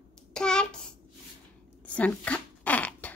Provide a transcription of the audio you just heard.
Cats. This one cat.